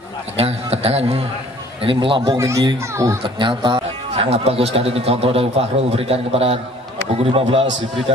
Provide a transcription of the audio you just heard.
Tengah tendangan ini melambung tinggi. Ternyata sangat bagus kali ini kontrol dari Fahrul, berikan kepada punggung 15, diberikan.